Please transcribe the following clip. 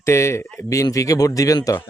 তে বিএনপিকে ভোট দিবেন তো?